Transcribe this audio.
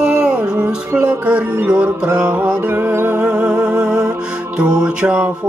Ajuns flăcărilor pradă, tot ce-a fost.